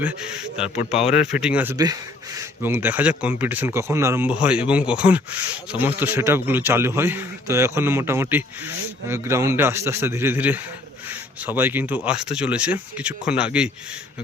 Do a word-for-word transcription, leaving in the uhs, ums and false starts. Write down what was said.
তারপর পাওয়ারের ফিটিং আসবে এবং দেখা যাক কম্পিটিশন কখন আরম্ভ হয় এবং কখন সমস্ত সেট আপগুলো চালু হয়। তো এখন মোটামুটি গ্রাউন্ডে আস্তে আস্তে ধীরে ধীরে সবাই কিন্তু আসতে চলেছে। কিছুক্ষণ আগেই।